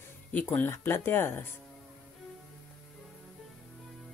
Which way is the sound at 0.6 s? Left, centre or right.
Left.